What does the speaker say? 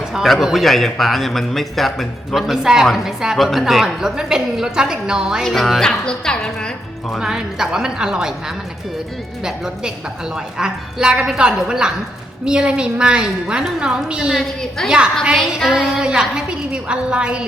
ชอบ แต่แบบผู้ใหญ่อย่างป้าเนี่ยมันไม่แซ่บมันรสมัน ไม่แซ่บ อ่อน มันไม่แซ่บ รสมันเด็ก รสมันเป็นรสชาติเด็กน้อยอะไรอย่างเงี้ย จัดรสจัดแล้วนะ อ่อน ไม่แต่ว่ามันอร่อยนะมันคือแบบรสเด็กแบบอร่อยอะลากันไปก่อนเดี๋ยววันหลัง มีอะไรใหม่ๆ หรือว่าน้องๆมี จะมารีวิวเอ้ย อยากให้ คอมเมนต์ได้นะคะ อยากให้ไปรีวิวอะไร